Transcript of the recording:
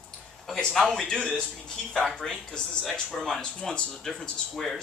Okay, so now when we do this, we can keep factoring, because this is x squared minus 1, so the difference of squares.